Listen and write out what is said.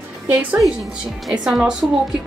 E é isso aí, gente. Esse é o nosso look.